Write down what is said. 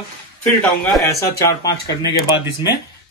फिर हटाऊंगा। ऐसा 4-5 करने के बाद इसमें।